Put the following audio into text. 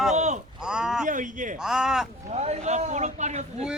우리야 이게. 아, 뽀록발이었어.